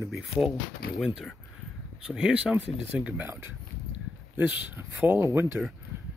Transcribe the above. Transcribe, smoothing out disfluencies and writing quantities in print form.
To be fall and winter. So here's something to think about. This fall and winter.